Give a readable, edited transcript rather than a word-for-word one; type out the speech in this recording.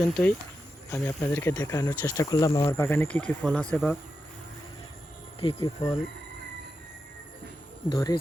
পর্যন্তই আমি আপনাদেরকে দেখানোর চেষ্টা করলাম আমার বাগানে কি কি ফল আছে বা কি কি ফল ধরে।